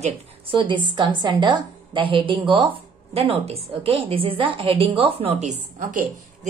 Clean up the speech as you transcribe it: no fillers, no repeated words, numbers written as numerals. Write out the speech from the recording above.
So this comes under the heading of the notice. Okay, this is the heading of notice. Okay.